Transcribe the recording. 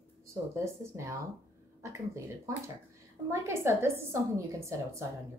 So this is now a completed planter. And like I said, this is something you can set outside on your